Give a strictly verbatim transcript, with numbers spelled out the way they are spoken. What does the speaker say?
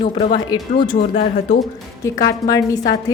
પ્રવાહ એટલો જોરદાર હતો કે કાટમાળની સાથે.